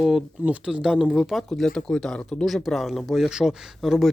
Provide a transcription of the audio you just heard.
Ну, в даному випадку для такої тари, то дуже правильно, бо якщо робити.